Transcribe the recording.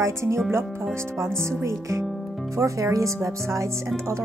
Write a new blog post once a week for various websites and other